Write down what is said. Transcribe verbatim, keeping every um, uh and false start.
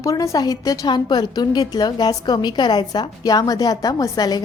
पूर्ण साहित्य छान परतून घेतलं, गॅस कमी करायचा. यामध्ये आता मसाले.